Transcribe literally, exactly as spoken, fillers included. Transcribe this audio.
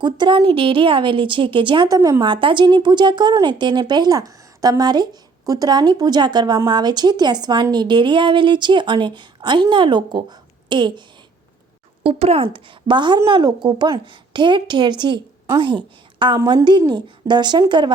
કૂતરાની ડેરી આવેલી છે કે જ્યાં તમે માતાજીની પૂજા કરો ને તેને પહેલાં તમારે કૂતરાની પૂજા કરવામાં આવે છે. ત્યાં શ્વાનની ડેરી આવેલી છે અને અહીંના લોકો એ ઉપરાંત બહારના લોકો પણ ઠેર ઠેરથી અહીં આ મંદિરની દર્શન કરવા.